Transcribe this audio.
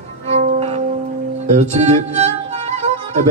Evet, şimdi.